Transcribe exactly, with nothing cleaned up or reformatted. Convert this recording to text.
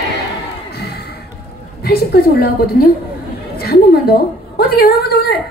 팔십까지 올라왔거든요. 자, 한 번만 더. 어떻게 여러분들 오늘